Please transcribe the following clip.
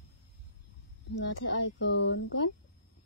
ឡធ្វើឲ្យកូនកូន។